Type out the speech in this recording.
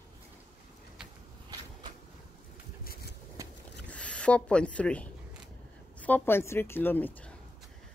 4.3 kilometer.